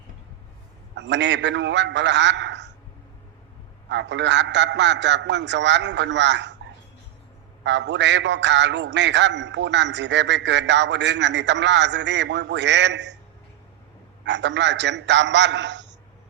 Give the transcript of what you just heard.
มื้อนี้เป็นวันพฤหัส พฤหัสตัดมาจากเมืองสวรรค์ เพิ่นว่า ผู้ใดบ่ฆ่าลูกในครรภ์ ผู้นั้นสิได้ไปเกิดดาวดึงส์ อันนี้ตำราซื่อที่บ่มีผู้เห็น ตำราเขียนตามวัน